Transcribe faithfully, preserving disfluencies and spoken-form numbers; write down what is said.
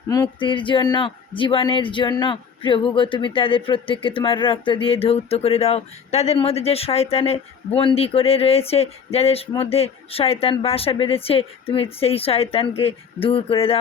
মুক্তির জন্য, জীবনের জন্য। প্রভু গো, তুমি তাদের প্রত্যেককে তোমার রক্ত দিয়ে ধৌত করে দাও। তাদের মধ্যে যে শয়তানে বন্দি করে রয়েছে, যাদের মধ্যে শয়তান বাসা বেঁধেছে, তুমি সেই শয়তানকে দূর করে দাও।